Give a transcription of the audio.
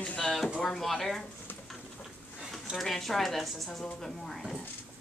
The warm water. So we're going to try this. This has a little bit more in it.